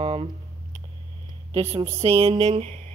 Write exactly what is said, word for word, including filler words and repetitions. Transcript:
Um, did some sanding.